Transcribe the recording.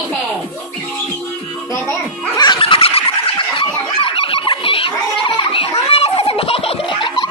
Kwenta yan.